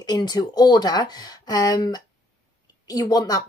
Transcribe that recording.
Into order, you want that.